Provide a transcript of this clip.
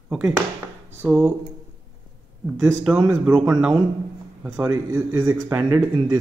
Okay, so this term is broken down, sorry, is expanded in this.